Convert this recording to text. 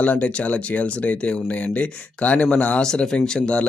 అంటే చాలా చేయాల్సి అయితే ఉన్నాయండి. కానీ మన ఆసరా పెన్షన్దారుల.